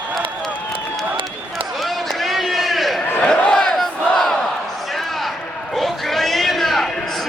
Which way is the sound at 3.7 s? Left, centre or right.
Centre.